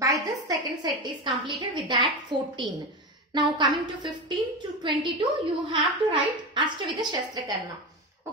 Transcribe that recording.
By this second set is completed with that 14. Now coming to 15 to 22, you have to write Ashtavidha Shastrakarma.